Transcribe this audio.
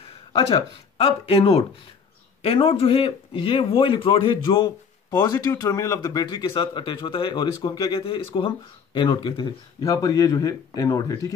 अच्छा, अब एनोड जो है ये वो इलेक्ट्रोड है जो positive terminal of the battery के साथ अटैच होता है और इसको हम क्या कहते हैं, इसको हम एनोड कहते हैं। यहाँ पर ये जो है एनोड है, ठीक है।